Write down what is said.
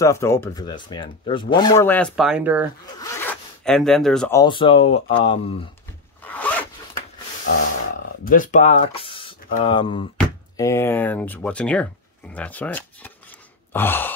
Stuff to open for this, man. There's one more last binder, and then there's also this box, and what's in here? That's right. Oh.